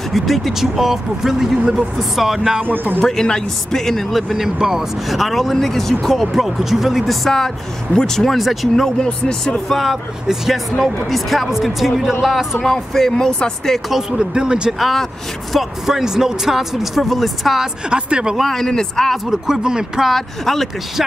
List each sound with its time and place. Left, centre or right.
0.1 s speech: centre
2.6 s speech: right
3.0 s speech: centre
8.8 s speech: centre
9.7 s speech: centre
12.6 s speech: centre
13.9 s speech: centre
14.7 s speech: centre
15.8 s speech: centre
17.8 s speech: centre
18.3 s speech: centre
19.2 s speech: centre
20.1 s speech: centre